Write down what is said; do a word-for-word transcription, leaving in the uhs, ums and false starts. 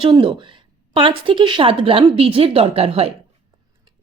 জন্য পাঁচ থেকে সাত গ্রাম বীজের দরকার হয়।